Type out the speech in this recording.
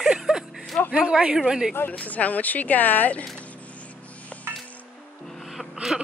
Look why you running. This is how much we got.